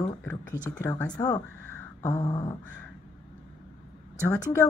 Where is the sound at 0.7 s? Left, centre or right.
Centre.